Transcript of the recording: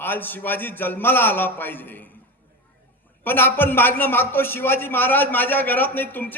बाल शिवाजी जन्माला आला पाहिजे. पण आपण मागणं मागतो, शिवाजी महाराज माझ्या घरात नाही, तुमच्या.